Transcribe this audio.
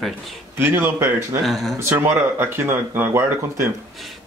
Plínio Lampert, né? Uhum. O senhor mora aqui na Guarda há quanto tempo?